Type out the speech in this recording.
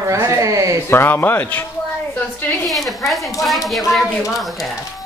Right. For how much? So instead of getting the presents, you get to get whatever you want with that.